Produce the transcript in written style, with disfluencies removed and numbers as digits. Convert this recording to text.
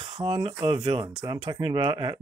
ton of villains. I'm talking about at